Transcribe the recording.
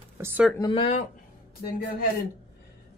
A certain amount, then go ahead and